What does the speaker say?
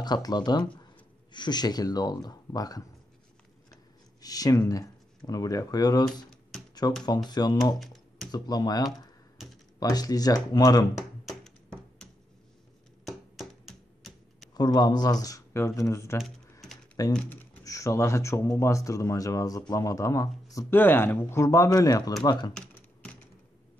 Katladım. Şu şekilde oldu. Bakın. Şimdi bunu buraya koyuyoruz. Çok fonksiyonlu zıplamaya başlayacak umarım. Kurbağamız hazır. Gördüğünüz üzere. Ben şuralara çok mu bastırdım acaba, zıplamadı ama zıplıyor yani. Bu kurbağa böyle yapılır. Bakın.